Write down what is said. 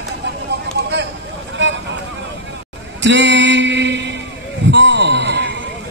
3-4.